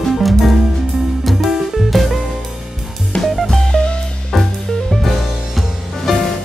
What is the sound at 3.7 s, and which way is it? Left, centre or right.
Music, left.